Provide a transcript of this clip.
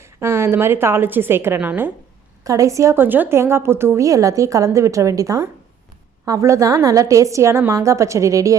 இந்த மாதிரி தாளித்து சேர்க்குறேன் நான். கடைசியாக கொஞ்சம் தேங்காய் பூ தூவி எல்லாத்தையும் கலந்து விட்டுற வேண்டிதான். அவ்வளோதான், நல்லா டேஸ்டியான மாங்காய் பச்சடி ரெடி.